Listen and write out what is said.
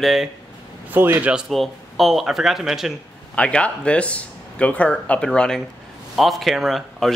Today, fully adjustable. Oh, I forgot to mention, I got this go-kart up and running off camera.